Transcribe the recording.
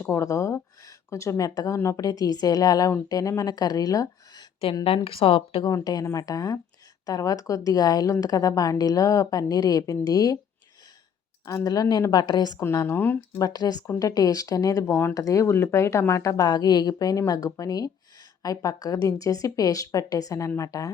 కూడదు, కొంచెం మెత్తగా ఉన్నప్పుడే తీసేయాలి. అలా ఉంటేనే మన కర్రీలో తినడానికి సాఫ్ట్గా ఉంటాయి అన్నమాట. తర్వాత కొద్దిగా ఆయిల్ ఉంది కదా బాండీలో పన్నీర్ వేపింది, అందులో నేను బటర్ వేసుకున్నాను. బటర్ వేసుకుంటే టేస్ట్ అనేది బాగుంటుంది. ఉల్లిపాయ టమాటా బాగా ఏగిపోయి మగ్గిపోయి అవి పక్కకు దించేసి పేస్ట్ పట్టేసాను అనమాట.